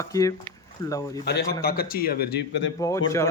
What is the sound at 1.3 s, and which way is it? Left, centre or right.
Speech, left.